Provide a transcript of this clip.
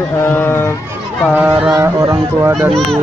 Para orang tua dan guru.